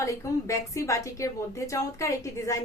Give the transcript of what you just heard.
আলাইকুম। ব্যাক্সি বাটিকের মধ্যে চমৎকার একটি ডিজাইন।